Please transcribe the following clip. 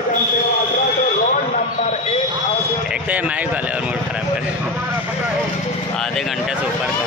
एक तो ये माइक वाले और मूड खराब कर, आधे घंटे से ऊपर का।